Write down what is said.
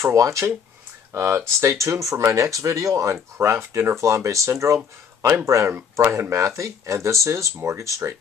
For watching. Stay tuned for my next video on Kraft Dinner Flambe Syndrome. I'm Brian Mathie, and this is Mortgage Straight.